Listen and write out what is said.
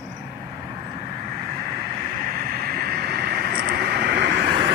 (no speech)